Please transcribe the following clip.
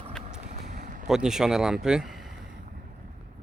Podniesione lampy.